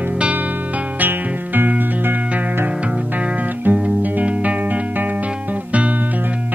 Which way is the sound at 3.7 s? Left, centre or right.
Right.